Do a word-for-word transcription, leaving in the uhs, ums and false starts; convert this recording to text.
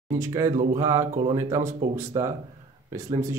Jednička je dlouhá, kolon je tam spousta. Myslím si,